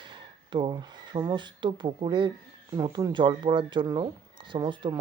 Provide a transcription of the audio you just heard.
তো সমস্ত পুকুরে নতুন জল পড়ার জন্য সমস্ত।